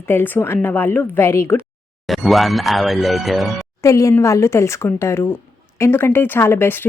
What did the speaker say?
తెలుసు అన్న వాళ్ళు very good. 1 hour later. తెలియని వాళ్ళు తెలుసుకుంటారు, ఎందుకంటే చాలా బెస్ట్.